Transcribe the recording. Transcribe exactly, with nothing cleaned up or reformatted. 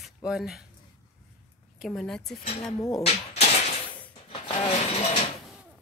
Bona, ke monate fela moo. Um.